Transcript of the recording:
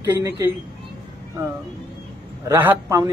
केही न केही राहत पाउने।